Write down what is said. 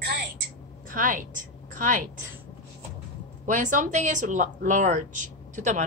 Kite. Kite. Kite. When something is large.